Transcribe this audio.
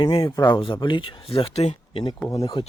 Имею право заболіти, злягти і нікого не хотіти.